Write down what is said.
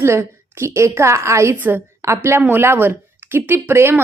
की एका आईचं आपल्या मुलावर किती प्रेम.